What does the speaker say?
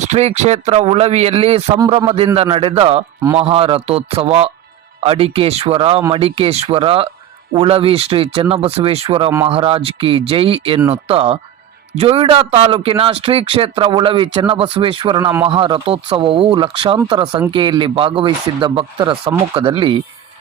ಶ್ರೀ ಕ್ಷೇತ್ರ ಉಳವಿಯಲ್ಲಿ ಸಂಭ್ರಮದಿಂದ ನಡೆದ ಮಹಾರಥೋತ್ಸವ. ಅಡಿಕೇಶ್ವರ ಮಡಿಕೇಶ್ವರ ಉಳವಿ ಶ್ರೀ ಚನ್ನಬಸವೇಶ್ವರ ಮಹಾರಾಜ್ ಕಿ ಜೈ ಎನ್ನುತ್ತಾ ಜೋಯಿಡಾ ತಾಲೂಕಿನ ಶ್ರೀ ಕ್ಷೇತ್ರ ಉಳವಿ ಚನ್ನಬಸವೇಶ್ವರನ ಮಹಾರಥೋತ್ಸವವು ಲಕ್ಷಾಂತರ ಸಂಖ್ಯೆಯಲ್ಲಿ ಭಾಗವಹಿಸಿದ್ದ ಭಕ್ತರ ಸಮ್ಮುಖದಲ್ಲಿ.